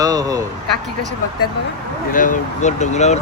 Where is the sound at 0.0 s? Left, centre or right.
Centre.